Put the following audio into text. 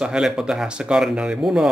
Helppo tehdä se kardinaalimuna.